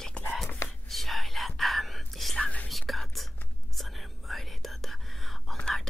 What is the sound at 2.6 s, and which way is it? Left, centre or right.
Whispering, centre.